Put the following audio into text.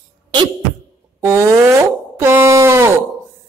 இப், ஓ, போ.